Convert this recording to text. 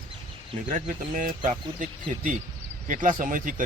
મેઘરાજભાઈ, તમે પ્રાકૃતિક ખેતી કેટલા સમયથી કરી?